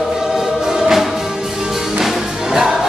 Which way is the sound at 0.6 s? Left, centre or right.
Centre.